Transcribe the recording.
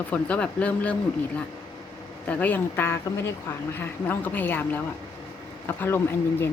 ฝนก็แบบเริ่มหงุดหงิดละ แต่ก็ยังตาก็ไม่ได้ขวางนะคะแม่อ้อมก็พยายามแล้วอะ เอาพัดลมอันเย็นๆ